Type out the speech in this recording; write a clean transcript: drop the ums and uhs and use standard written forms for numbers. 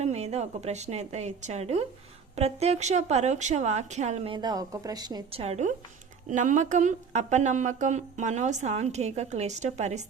మీద ఒక ప్రశ్న అయితే ఇచ్చాడు. ప్రత్యక్ష పరోక్ష వాక్యాల మీద ఒక ప్రశ్న ఇచ్చాడు. నమ్మకం, అపనమ్మకం, మనోసాంఘిక క్లిష్ట పరిస్థితి.